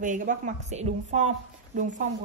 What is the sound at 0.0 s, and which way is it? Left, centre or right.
Speech, right.